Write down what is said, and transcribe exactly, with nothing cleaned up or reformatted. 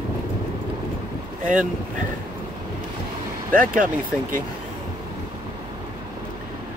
And that got me thinking.